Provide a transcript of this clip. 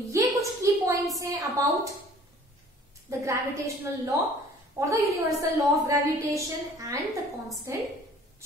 ये कुछ की पॉइंट्स हैं about the gravitational law और the universal law of gravitation and the constant.